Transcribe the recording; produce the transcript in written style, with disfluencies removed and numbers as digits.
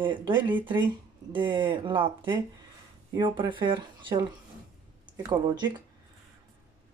2 litri de lapte, eu prefer cel ecologic.